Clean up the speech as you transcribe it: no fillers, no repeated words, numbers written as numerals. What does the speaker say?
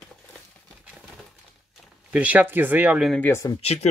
Перчатки с заявленным весом 14.